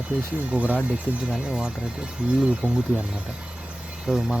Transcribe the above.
ఆపేసి ఇంకొక rod ఎక్కించగానే water అయితే ఫుల్ పొంగుతాయి అన్నమాట. సో మన.